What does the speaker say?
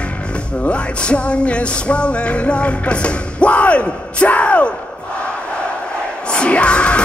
My tongue is swelling up. 1, 2, yeah!